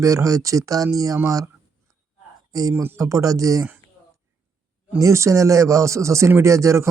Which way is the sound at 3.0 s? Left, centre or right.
Right.